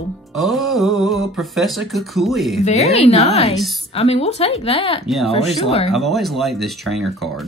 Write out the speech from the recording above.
Oh, Professor Kukui. Very nice. I mean, we'll take that. Yeah, I've always liked this trainer card.